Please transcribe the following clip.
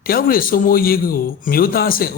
တရားဥပဒေစိုးမိုးရေးကို အမျိုးသားအဆင့်